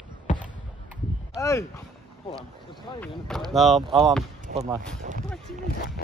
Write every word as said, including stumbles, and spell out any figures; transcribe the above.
Hey! Hold on. It's not even in the No, I'm, I'm put my.